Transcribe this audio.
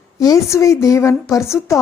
இயேசுவை தேவன் பரிசுத்த